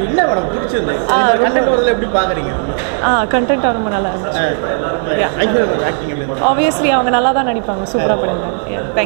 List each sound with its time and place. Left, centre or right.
0.1 s speech: centre